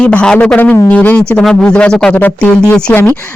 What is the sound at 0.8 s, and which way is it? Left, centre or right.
Speech, left.